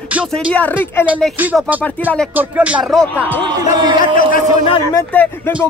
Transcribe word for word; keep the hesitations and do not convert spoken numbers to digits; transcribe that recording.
Yo sería Rick el elegido para partir al escorpión la roca. La pillaste ocasionalmente, vengo.